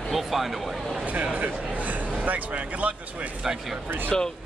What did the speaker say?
We'll find a way. Thanks, man. Good luck this week. Thank you. Appreciate it.